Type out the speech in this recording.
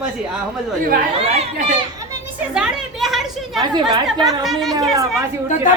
માસી, આ સમજવા જેવું. અમે નીચે ઝાડવે બેહાડશું ને માસી વાત ક્યારે મસ્ત બાકડા અમી ને નાખ્યા છે. માસી ઉઠી.